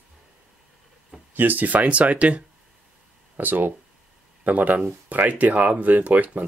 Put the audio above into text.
Hier ist die Feinseite. Also wenn man dann Breite haben will, bräuchte man